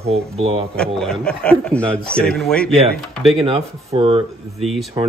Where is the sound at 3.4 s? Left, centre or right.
Centre.